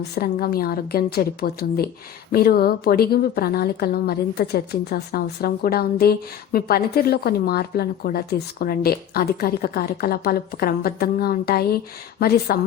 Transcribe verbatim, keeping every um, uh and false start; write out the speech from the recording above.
అనవసరంగా మీ ఆరోగ్యం చెడిపోతుంది. మీరు పొడిగింపు ప్రణాళికలను మరింత చర్చించాల్సిన అవసరం కూడా ఉంది. మీ పనితీరులో కొన్ని మార్పులను కూడా తీసుకునండి. అధికారిక కార్యకలాపాలు క్రమబద్ధంగా ఉంటాయి. మరి.